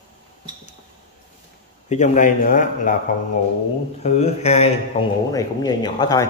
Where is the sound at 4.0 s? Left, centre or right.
Left.